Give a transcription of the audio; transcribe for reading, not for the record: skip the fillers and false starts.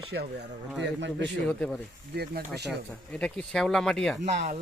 বেশি হবে আরো, দুই এক মাস একটু বেশি হতে পারে। দুই এক মাস বেশি হবে। আচ্ছা, এটা কি শ্যাওলা মাটিয়া? না।